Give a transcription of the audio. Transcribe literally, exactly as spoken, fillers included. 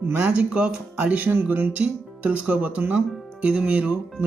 Magic of addition గురించి తెలుసుకోబోతున్నాం. ఇది మీరు.